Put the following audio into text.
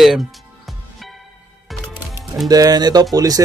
And then ito, fully.